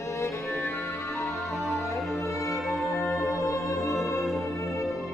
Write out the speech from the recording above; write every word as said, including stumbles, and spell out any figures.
(no speech)